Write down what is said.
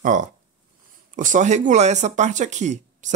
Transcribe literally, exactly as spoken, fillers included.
Ó. Vou só regular essa parte aqui.